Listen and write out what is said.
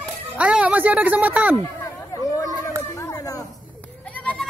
Ayo, masih ada kesempatan.